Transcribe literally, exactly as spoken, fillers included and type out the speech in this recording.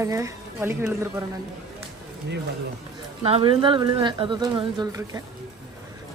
வலிக்கு விழுந்துருப்பேன் நான். நான் விழுந்தாலும் விழுவேன், அதை தான் நான் சொல்லிட்டு இருக்கேன்.